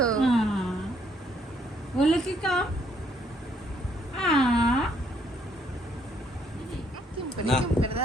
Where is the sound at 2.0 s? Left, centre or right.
Centre.